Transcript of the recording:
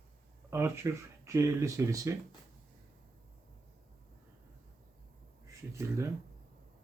Archer C50 serisi. Şu şekilde.